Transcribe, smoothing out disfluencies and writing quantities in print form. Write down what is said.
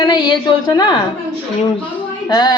এখানে ইয়ে চলছে না, নিউজ। হ্যাঁ।